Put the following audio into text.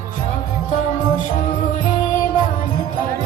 সপ্তম সুরে বাঁধ।